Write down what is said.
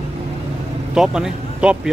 Topa, né? Top.